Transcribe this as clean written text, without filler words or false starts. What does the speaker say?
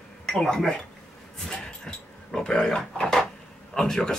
Ollaan me. Nopea ja ansiokas.